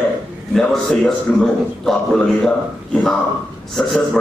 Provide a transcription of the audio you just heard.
Never say yes to no, तो आपको लगेगा कि हाँ, सक्सेस।